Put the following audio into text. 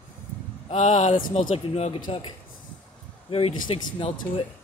Ah, that smells like the Naugatuck. Very distinct smell to it.